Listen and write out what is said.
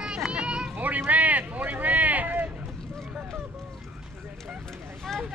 40 red, 40 red.